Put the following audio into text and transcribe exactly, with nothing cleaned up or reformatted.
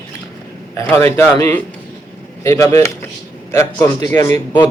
এখন এটা আমি এইভাবে এক কোণ থেকে আমি।